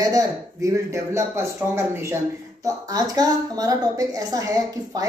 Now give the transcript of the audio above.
Together we will develop a stronger nation. तो आज का हमारा टॉपिक ऐसा है कि 5